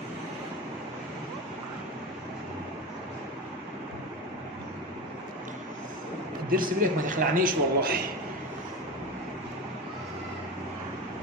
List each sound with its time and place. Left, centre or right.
6.5 s a man's voice: right